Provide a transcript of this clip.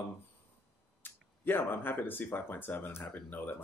Yeah, I'm happy to see 5.7 and happy to know that